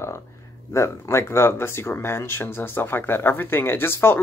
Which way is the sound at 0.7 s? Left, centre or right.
Left.